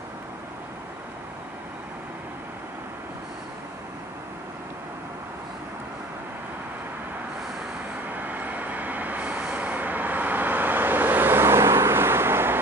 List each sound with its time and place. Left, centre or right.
8.1 s vehicle: right